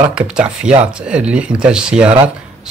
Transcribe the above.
مركب تاع فيات لإنتاج السيارات.